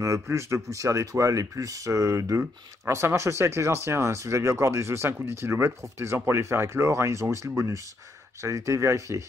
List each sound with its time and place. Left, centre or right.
0.0 s speech: right
2.8 s speech: right